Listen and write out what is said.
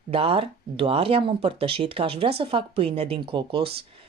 Dar doar i-am împărtășit că aș vrea să fac pâine din cocos.